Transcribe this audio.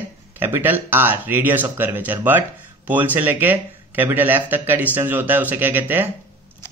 Capital R, radius of curvature. But pole से लेके capital F तक का डिस्टेंस जो होता है उसे क्या कहते हैं?